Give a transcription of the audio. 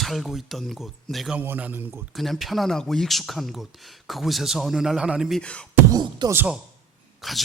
살고 있던 곳, 내가 원하는 곳, 그냥 편안하고 익숙한 곳, 그곳에서 어느 날 하나님이 푹 떠서 가지고.